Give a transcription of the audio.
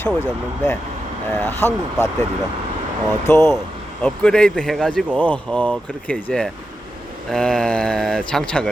채워졌는데 한국 배터리로 더 업그레이드 해가지고 그렇게 이제 장착을.